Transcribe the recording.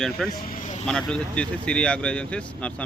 Friends, మన address వచ్చేసి సిరి agro agencies, నర్సా.